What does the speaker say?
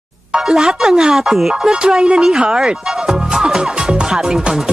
Lahat ng hati, na-try na ni Heart. Hating pang